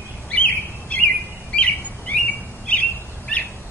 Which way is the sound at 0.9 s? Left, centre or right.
Left.